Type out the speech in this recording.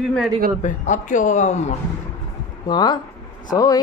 Medical पे। अब क्या होगा मम्मा? हाँ सो।